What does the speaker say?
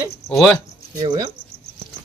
ઓવે. એવું એમ?